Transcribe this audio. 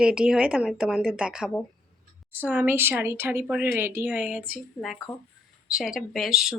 Ready হয়ে তোমাদের দেখাবো। সো আমি শাড়ি ঠাড়ি পরে রেডি হয়ে গেছি, দেখো শাড়িটা বেশ।